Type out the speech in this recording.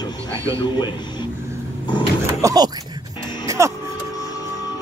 Back underway. Oh, God.